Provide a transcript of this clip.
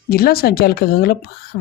ಜಿಲ್ಲಾ ಸಂಚಾಲಕ ಗಂಗಲಪ್ಪ.